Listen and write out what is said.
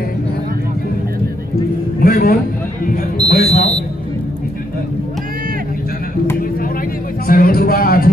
14-16. Giải đấu thứ ba.